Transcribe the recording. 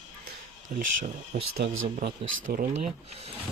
Далі ось так з обратної сторони.